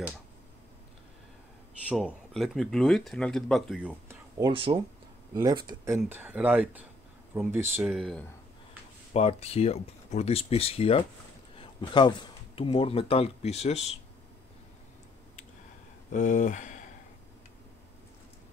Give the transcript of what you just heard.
So let me glue it and I'll get back to you. Also, left and right from this part here, for this piece here, we have two more metallic pieces.